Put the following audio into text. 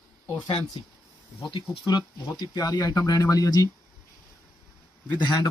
और फैंसी, बहुत ही खूबसूरत, बहुत ही प्यारी आइटम रहने वाली है जी, विद हैंड।